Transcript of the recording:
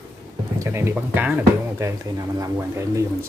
Cho anh em đi bắn cá này thì cũng ok. Thì nào mình làm hoàn thiện đi rồi mình.